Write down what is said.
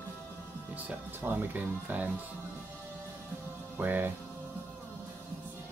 It's that time again, fans, where